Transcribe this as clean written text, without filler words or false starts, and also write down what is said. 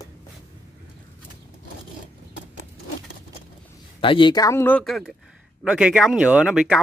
Tại vì cái ống nước, đôi khi cái ống nhựa nó bị cong.